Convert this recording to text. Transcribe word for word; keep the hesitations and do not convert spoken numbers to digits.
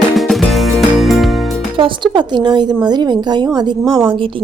First பார்த்தீங்கன்னா இது மாதிரி வெங்காயம் அதிகமாக வாங்கிட்டீங்க.